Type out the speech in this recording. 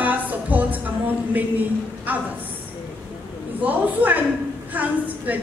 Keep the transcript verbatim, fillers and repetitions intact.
Support, among many others. We've also enhanced the